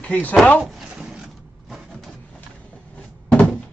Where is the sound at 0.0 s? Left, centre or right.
Centre.